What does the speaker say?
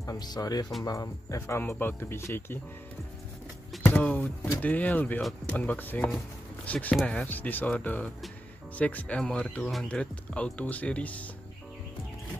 I'm sorry if I'm about to be shaky. So today I'll be unboxing 6 knives. These are the 6MR200 Auto series.